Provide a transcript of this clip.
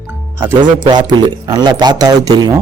அது சிவப்பு ஆப்பிள் நல்லா பார்த்தாவே தெரியும்.